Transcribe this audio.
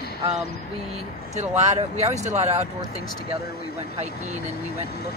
We always did a lot of outdoor things together. We went hiking and we went and looked